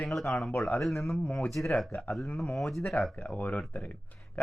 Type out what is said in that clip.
കാണുമ്പോൾ അതിൽ നിന്നും മോചിതരാക്കുക, അതിൽ നിന്ന് മോചിതരാക്കുക ഓരോരുത്തരെയും.